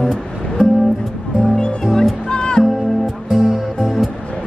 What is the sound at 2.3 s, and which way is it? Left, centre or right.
Music, left.